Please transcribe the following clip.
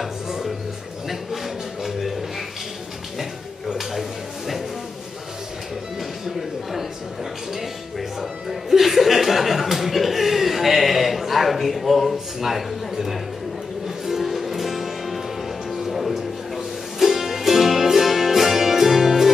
するんですけどね、これでね、今日最後ですね。嬉しそうだった。I'll be all smile tonight.